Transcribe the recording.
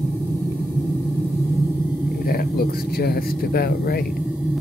That looks just about right.